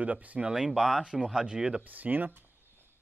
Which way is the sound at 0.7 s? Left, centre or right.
Centre.